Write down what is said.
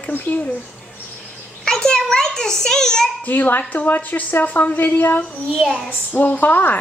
Computer. I can't wait to see it. Do you like to watch yourself on video? Yes. Well, why?